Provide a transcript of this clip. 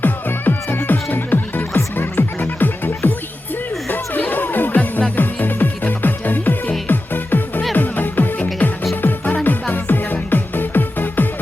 Sabi ko, syempre video kasi nga may vlog ako. Sabi niya, ano ba yung vlog-vlog mo yan? Kumikita ka ba dyan? Hindi. Meron naman konti, kaya lang syempre parang libangan ko na lang din, di ba?